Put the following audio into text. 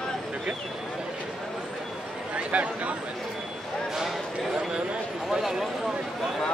¿De qué?